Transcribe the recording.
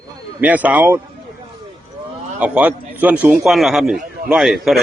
แม่สาว เอาขอส่วนสูงก่อนล่ะครับนี่ ร้อยเท่าไหร่